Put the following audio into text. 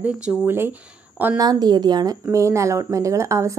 July 1-ാം തീയതിയാണ് main അലോട്ട്മെൻറ്റുകൾ.